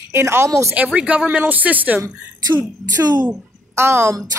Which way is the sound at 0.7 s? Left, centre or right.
Centre.